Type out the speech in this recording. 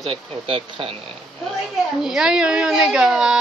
我在看呢。你要用那个。